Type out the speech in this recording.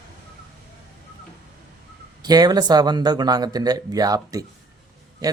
കേവല സഹബന്ധ ഗുണാങ്കത്തിന്റെ വ്യാപ്തി.